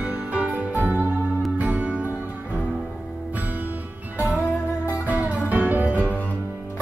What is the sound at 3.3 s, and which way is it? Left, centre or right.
Music, right.